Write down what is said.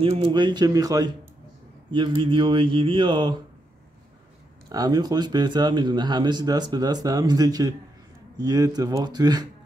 این موقعی که می‌خوای یه ویدیو بگیری یا امیر خودش بهتر می‌دونه، همه چی دست به دست هم می‌ده که یه اتفاق توی.